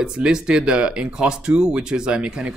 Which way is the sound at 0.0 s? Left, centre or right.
Centre.